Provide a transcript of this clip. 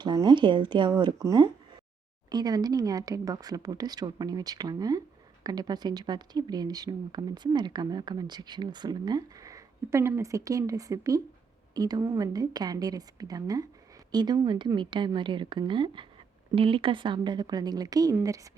ஹெல்த்தியாகவும் இருக்குங்க. இதை வந்து நீங்கள் ஏர்டைட் பாக்ஸில் போட்டு ஸ்டோர் பண்ணி வச்சுக்கலாங்க. கண்டிப்பாக செஞ்சு பார்த்துட்டு எப்படி இருந்துச்சுன்னு உங்கள் கமெண்ட்ஸை மறக்காமல் கமெண்ட் செக்ஷனில் சொல்லுங்கள். இப்போ நம்ம செகண்ட் ரெசிபி, இதுவும் வந்து கேண்டி ரெசிபி தாங்க. இதுவும் வந்து மிட்டாய் மாதிரி இருக்குங்க. நெல்லிக்காய் சாப்பிடாத குழந்தைங்களுக்கு இந்த ரெசிபி.